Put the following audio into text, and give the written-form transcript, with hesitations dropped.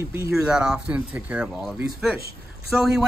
Be here that often to take care of all of these fish. So he went